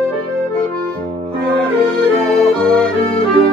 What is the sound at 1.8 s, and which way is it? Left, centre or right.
Music, centre.